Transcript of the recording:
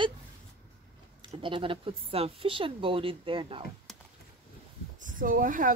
And then I'm going to put some fish and bone in there now. So I have